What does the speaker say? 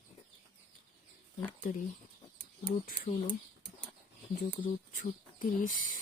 উত্তরে √16 যোগ √36।